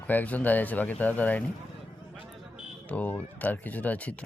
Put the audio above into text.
কয়েকজন দাঁড়িয়ে আছে, বাকি তারা দাঁড়ায়নি। তো তার কিছুটা চিত্র।